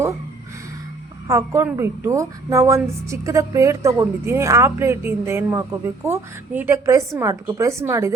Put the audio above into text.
ಹಾಕ್ಕೊಂಡ್ಬಿಟ್ಟು ನಾವೊಂದು ಚಿಕ್ಕದಾಗಿ ಪ್ಲೇಟ್ ತೊಗೊಂಡಿದ್ದೀನಿ. ಆ ಪ್ಲೇಟಿಂದ ಏನು ಮಾಡ್ಕೋಬೇಕು, ನೀಟಾಗಿ ಪ್ರೆಸ್ ಮಾಡಬೇಕು. ಪ್ರೆಸ್ ಮಾಡಿದರೆ.